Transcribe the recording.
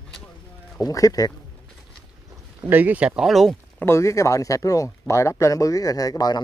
Khủng khiếp thiệt. Đi cái xẹp cỏ luôn, nó bư cái bờ này xẹp luôn, bờ đắp lên nó bư cái bờ nằm.